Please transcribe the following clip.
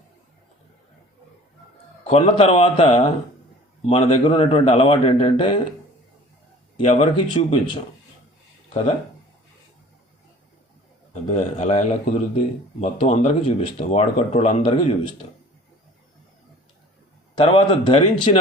కొన్న తర్వాత మన దగ్గర ఉన్నటువంటి అలవాటు ఏంటంటే ఎవరికి చూపించం కదా. అబ్బే అలా ఎలా కుదురుద్ది? మొత్తం అందరికీ చూపిస్తాం, వాడకట్టు అందరికీ చూపిస్తాం. తర్వాత ధరించిన.